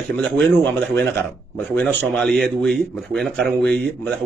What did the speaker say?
Madaxweynuhu waa madaxweyne qaran, madaxweyne Soomaaliyeed weeye, madaxweyne qaran weeye.